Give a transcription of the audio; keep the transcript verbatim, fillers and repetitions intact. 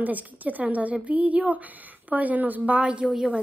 Iscritti e trentatré video. Poi se non sbaglio io penso.